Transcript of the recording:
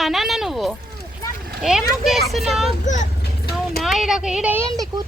నాన్న నువ్వు ఏం ముగ్గు వేస్తున్నావు? అవునా? ఈడ వేయండి.